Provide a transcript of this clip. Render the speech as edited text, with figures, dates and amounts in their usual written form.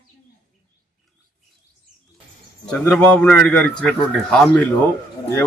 చంద్రబాబు నాయుడు గారు ఇచ్చినటువంటి హామీలు.